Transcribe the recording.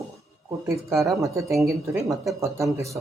ಕುಟ್ಟಿದ ಖಾರ ಮತ್ತು ತೆಂಗಿನ ತುರಿ ಮತ್ತು ಕೊತ್ತಂಬರಿ ಸೊಪ್ಪು.